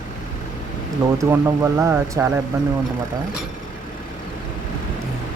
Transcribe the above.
లోతుగా ఉండడం వల్ల చాలా ఇబ్బందిగా ఉందన్నమాట.